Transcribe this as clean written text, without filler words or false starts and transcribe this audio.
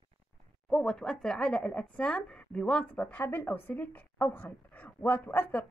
قوة تؤثر على الأجسام بواسطة حبل أو سلك أو خيط، وتؤثر.